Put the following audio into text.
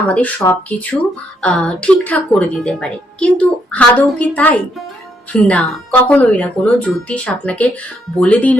আমাদের সব কিছু ঠিকঠাক করে দিতে পারে। কিন্তু আদৌ কি তাই? না, কখনোই না। কোনো জ্যোতিষ আপনাকে বলে দিল।